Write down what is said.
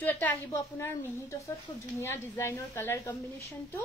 এটা আহিব আপোনাৰ মিহি টচত, খুব ধুনীয়া ডিজাইনৰ কালাৰ কম্বিনেশ্যনটো।